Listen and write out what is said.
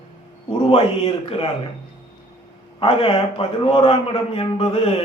உருவாகி இருக்கிறார்கள். ஆக 11ஆம் இடம் என்பது